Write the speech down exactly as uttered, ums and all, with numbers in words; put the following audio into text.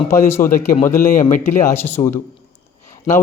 ಸಂಪಾದಿಸುವುದಕ್ಕೆ ಮೊದಲನೆಯ ಮೆಟ್ಟಿಲೇ ಆಶಿಸುವುದು. ನಾವು.